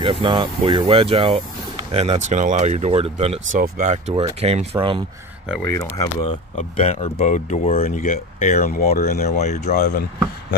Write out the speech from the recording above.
If not, pull your wedge out, and that's going to allow your door to bend itself back to where it came from. That way you don't have a bent or bowed door and you get air and water in there while you're driving.